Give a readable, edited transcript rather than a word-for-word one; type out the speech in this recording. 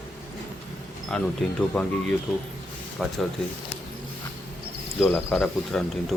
આનું ઢીંઢું ભાંગી ગયું હતું પાછળથી. જોલા કારા કૂતરાનું ઢીંઢું.